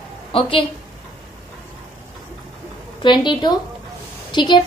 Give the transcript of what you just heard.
Okay, 22, ठीक है।